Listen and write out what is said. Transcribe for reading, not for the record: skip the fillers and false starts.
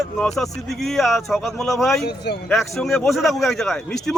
নওশাদ সিদ্দিকী আর শওকত মোল্লা ভাই একসঙ্গে বসে থাকুক এক জায়গায়, মিষ্টি।